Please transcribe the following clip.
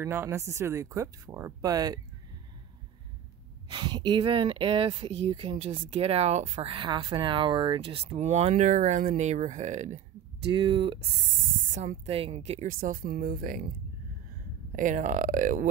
Not necessarily equipped for, but even if you can just get out for half an hour, just wander around the neighborhood, do something, get yourself moving. You know,